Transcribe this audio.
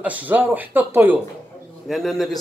الأشجار وحتى الطيور، لأن النبي.